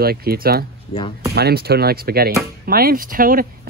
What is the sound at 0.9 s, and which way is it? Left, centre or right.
Speech, left.